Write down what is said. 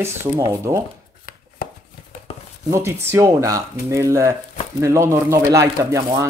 Stesso modo, notiziona, nell'Honor 9 Lite abbiamo